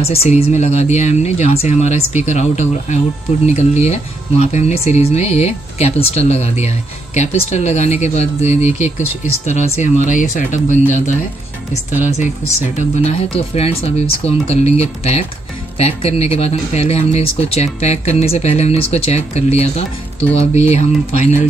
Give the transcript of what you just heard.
से सीरीज़ में लगा दिया है हमने, जहाँ से हमारा स्पीकर आउटपुट निकल रही है वहाँ पे हमने सीरीज़ में ये कैपेसिटर लगा दिया है। कैपेसिटर लगाने के बाद देखिए कुछ इस तरह से हमारा ये सेटअप बन जाता है। इस तरह से कुछ सेटअप बना है। तो फ्रेंड्स अभी इसको हम कर लेंगे पैक। पैक करने के बाद हमने इसको चेक, पैक करने से पहले हमने इसको चेक कर लिया था। तो अभी हम फाइनल।